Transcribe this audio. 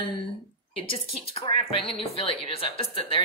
And it just keeps cramping and you feel like you just have to sit there.